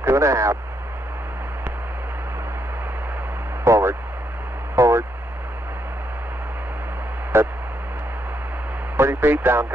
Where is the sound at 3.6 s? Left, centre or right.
Right.